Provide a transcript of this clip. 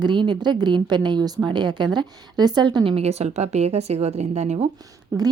Green ಇದ್ದರೆ green ಪೆನ್ನೇ use ಮಾಡಿ, ಯಾಕೆಂದರೆ ರಿಸಲ್ಟ್ ನಿಮಗೆ ಸ್ವಲ್ಪ ಬೇಗ ಸಿಗೋದ್ರಿಂದ ನೀವು.